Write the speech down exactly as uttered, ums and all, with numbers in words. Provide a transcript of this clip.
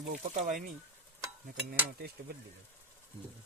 બહુ પકાવાય નહીં, નકર એનો ટેસ્ટ બદલી જાય.